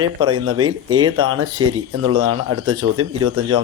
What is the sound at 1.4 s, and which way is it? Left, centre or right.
Speech, right.